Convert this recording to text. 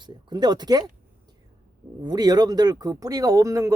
근데 어떻게? 우리 여러분들 그 뿌리가 없는 거.